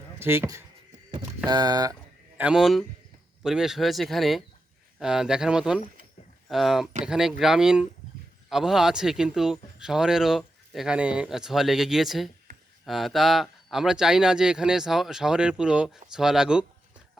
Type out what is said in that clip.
ঠিক এমন পরিবেশ হয়েছে এখানে দেখার মতন। এখানে গ্রামীণ আবহাওয়া আছে, কিন্তু শহরেরও এখানে ছোঁয়া লেগে গিয়েছে। তা আমরা চাই না যে এখানে শহরের পুরো ছোঁয়া লাগুক।